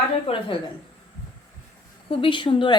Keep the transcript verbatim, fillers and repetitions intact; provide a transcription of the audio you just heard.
Order করে ফেলবেন। খুবই সুন্দর।